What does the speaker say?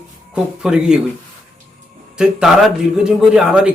খুব ফরি গিয়ে গই। তো তারা দীর্ঘদিন ধরে আঁরার।